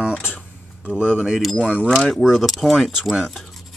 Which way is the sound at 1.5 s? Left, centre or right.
Left.